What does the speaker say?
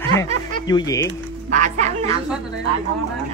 Vui vẻ. Bà 6 năm. Bà.